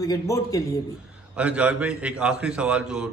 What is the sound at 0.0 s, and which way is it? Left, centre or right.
Speech, centre.